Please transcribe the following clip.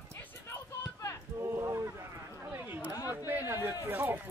De most miért nem jött ki a kapu?